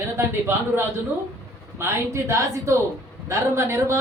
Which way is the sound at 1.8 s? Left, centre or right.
Right.